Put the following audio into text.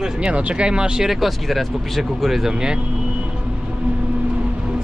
Nie no, czekajmy, aż się Rykowski teraz popisze kukurydzą, nie?